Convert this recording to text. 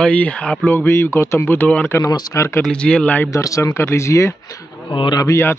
भाई आप लोग भी गौतम बुद्ध भगवान का नमस्कार कर लीजिए, लाइव दर्शन कर लीजिए। और अभी आ।